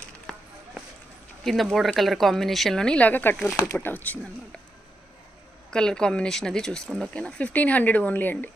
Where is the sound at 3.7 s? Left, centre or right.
Left.